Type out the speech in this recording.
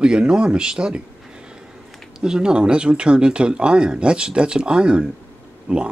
Enormous study. There's another one. That's one turned into iron. That's an iron lung.